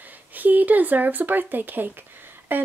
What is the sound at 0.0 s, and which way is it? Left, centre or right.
Speech, right.